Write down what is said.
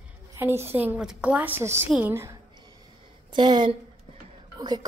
Anything where the glass is seen, then we'll get.